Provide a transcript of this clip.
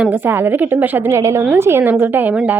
നമുക്ക് സാലറി കിട്ടും, പക്ഷേ അതിനിടയിൽ ഒന്നും ചെയ്യാൻ നമുക്ക് ടൈം ഉണ്ടാവില്ല.